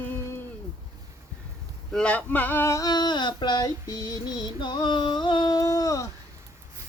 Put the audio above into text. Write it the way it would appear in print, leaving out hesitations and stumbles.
ละมาปลายปีนี้น้อ